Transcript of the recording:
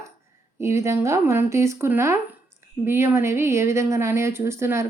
ఈ విధంగా మనం తీసుకున్న బియ్యం అనేవి ఏ విధంగా నానాయో చూస్తున్నారు.